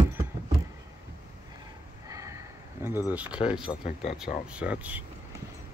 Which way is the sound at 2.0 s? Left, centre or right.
Centre.